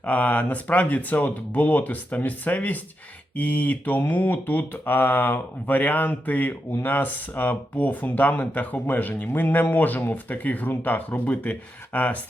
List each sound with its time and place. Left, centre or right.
0.0 s mantra: left